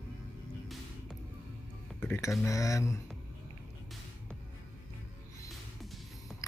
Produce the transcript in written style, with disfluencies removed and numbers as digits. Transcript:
Kiri kanan.